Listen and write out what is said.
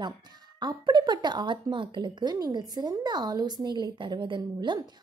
அப்படிப்பட்ட ஆத்மாக்களுக்கு நீங்கள் சிறந்த ஆலோசனைகளை தருவதன் மூலம்.